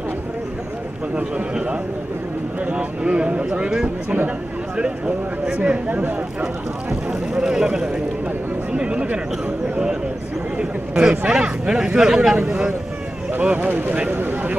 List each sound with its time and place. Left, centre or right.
1.1 s speech: right
10.6 s speech: centre
13.4 s speech: right